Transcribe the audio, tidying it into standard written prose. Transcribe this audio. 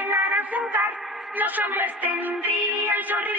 Vengan a juntar, los hombres tendrían sonrisas.